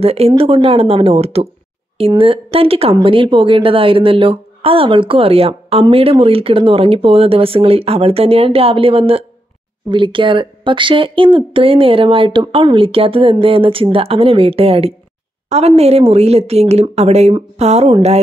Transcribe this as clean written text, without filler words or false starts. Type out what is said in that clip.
എന്തുകൊണ്ടാണെന്ന് അവൻ ഓർത്തു. ഇന്ന് തനിക്ക് കമ്പനിയിൽ പോകേണ്ടതായിരുന്നല്ലോ. അത് അവൾക്കും അറിയാം. അമ്മയുടെ മുറിയിൽ കിടന്ന് ഉറങ്ങിപ്പോകുന്ന ദിവസങ്ങളിൽ അവൾ തന്നെയാണ് രാവിലെ വന്ന് വിളിക്കാറ്. പക്ഷേ ഇന്ന് ഇത്രയും നേരമായിട്ടും അവൾ വിളിക്കാത്തത് എന്തേ എന്ന ചിന്ത അവനെ വേട്ടയാടി. അവൻ നേരെ മുറിയിലെത്തിയെങ്കിലും അവിടെയും പാറു ഉണ്ടായിരുന്നു.